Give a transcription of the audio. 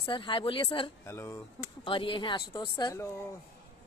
Sir hi बोलिए sir. Hello. और ये हैं आशुतोष सर। हेलो।